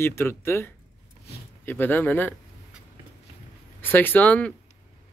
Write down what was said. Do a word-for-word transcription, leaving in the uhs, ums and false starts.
Yeb turibdi. Tepadan mana sakson.